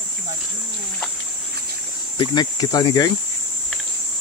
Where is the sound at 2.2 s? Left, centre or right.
Centre.